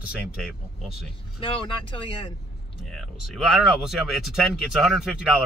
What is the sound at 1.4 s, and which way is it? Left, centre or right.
Speech, left.